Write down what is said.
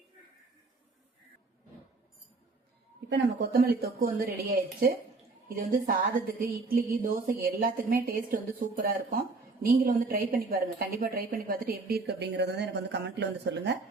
இப்போ நம்ம கொத்தமல்லி தொக்கு வந்து ரெடி ஆயிடுச்சு. இது வந்து சாதத்துக்கு, இட்லிக்கு, தோசைக்கு எல்லாத்துக்குமே டேஸ்ட் வந்து சூப்பரா இருக்கும். நீங்களும் வந்து ட்ரை பண்ணி பாருங்க. கண்டிப்பா ட்ரை பண்ணி பார்த்துட்டு எப்படி இருக்கு அப்படிங்கறது வந்து எனக்கு வந்து கமெண்ட்ல வந்து சொல்லுங்க.